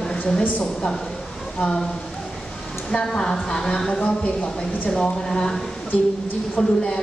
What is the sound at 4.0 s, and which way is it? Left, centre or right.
Speech, left.